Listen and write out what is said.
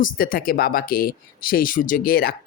খুঁজতে থাকে বাবাকে। সেই সুযোগে।